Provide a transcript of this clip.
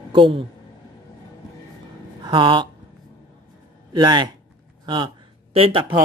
Cùng họ là tên tập hợp.